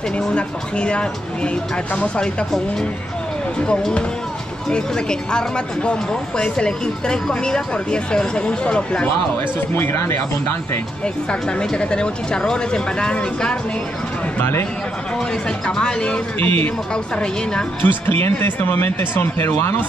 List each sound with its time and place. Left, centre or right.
0.3 s speech: left
4.6 s speech: left
9.8 s speech: left
11.4 s speech: left
14.4 s speech: left
15.6 s speech: left
16.3 s speech: left
16.9 s speech: left
17.8 s speech: left